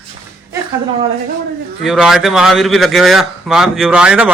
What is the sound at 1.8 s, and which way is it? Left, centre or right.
Speech, centre.